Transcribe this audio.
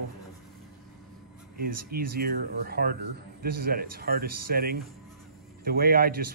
Is easier or harder. This is at its hardest setting. The way I just